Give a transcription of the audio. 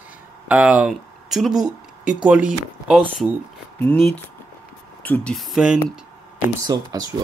Tinubu equally also need to defend himself as well.